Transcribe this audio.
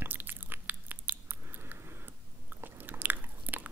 (no speech)